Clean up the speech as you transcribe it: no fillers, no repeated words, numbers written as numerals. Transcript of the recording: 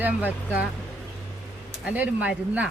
വെക്ക നല്ലൊരു മരുന്നാ.